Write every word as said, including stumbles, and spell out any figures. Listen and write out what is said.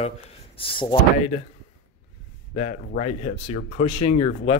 Slide that right hip. So you're pushing your left